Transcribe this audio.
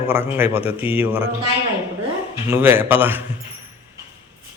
ఒక రకంగా అయిపోతాయి, తీయ ఒక రకంగా. ఇప్పుడు నువ్వే పద.